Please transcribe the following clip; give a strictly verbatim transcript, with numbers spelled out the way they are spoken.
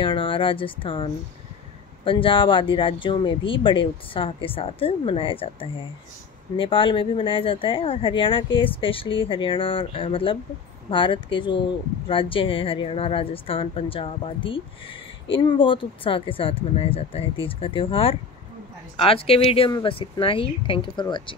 हरियाणा, राजस्थान, पंजाब आदि राज्यों में भी बड़े उत्साह के साथ मनाया जाता है। नेपाल में भी मनाया जाता है और हरियाणा के स्पेशली हरियाणा मतलब भारत के जो राज्य हैं हरियाणा, राजस्थान, पंजाब आदि, इनमें बहुत उत्साह के साथ मनाया जाता है तीज का त्यौहार। आज के वीडियो में बस इतना ही। Thank you for watching.